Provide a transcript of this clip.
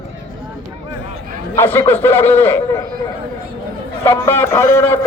अशी कुस्ती लागलेली आहे. संभा खाडेनं.